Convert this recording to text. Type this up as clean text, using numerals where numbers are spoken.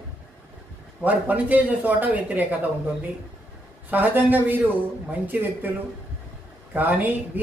వారు పనిచేసే చోట వ్యతిరేకత ఉంటుంది. సహజంగా వీరు మంచి వ్యక్తులు, కానీ.